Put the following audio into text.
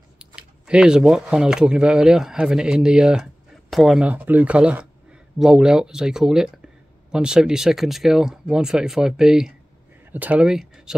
Here's the one I was talking about earlier, having it in the primer blue colour, rollout as they call it, 1/72 scale, 135B Italeri. So